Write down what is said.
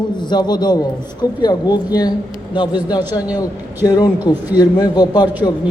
Zawodową skupia głównie na wyznaczaniu kierunków firmy w oparciu o